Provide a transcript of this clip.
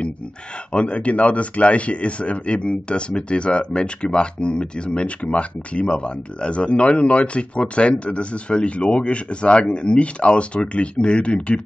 Und genau das Gleiche ist eben das mit diesem menschgemachten Klimawandel. Also 99%, das ist völlig logisch, sagen nicht ausdrücklich, nee, den gibt